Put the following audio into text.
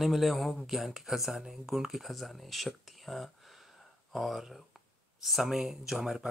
मिले हों, ज्ञान के खजाने, गुण के खजाने, शक्तियाँ और समय जो हमारे पास।